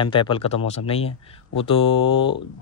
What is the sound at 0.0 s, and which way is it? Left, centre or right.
Speech, centre.